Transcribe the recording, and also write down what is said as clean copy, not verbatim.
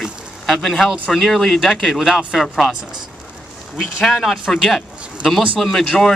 Have been held for nearly a decade without fair process. We cannot forget the Muslim majority.